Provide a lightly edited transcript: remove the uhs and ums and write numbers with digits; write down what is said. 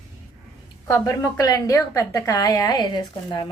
కొబ్బరి ముక్కలండి ఒక పెద్ద కాయ వేసేసుకుందాము.